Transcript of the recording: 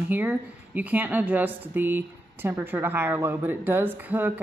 Here, you can't adjust the temperature to high or low, but it does cook.